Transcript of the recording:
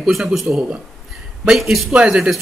कुछ ना कुछ तो होगा भाई। इसको as it is.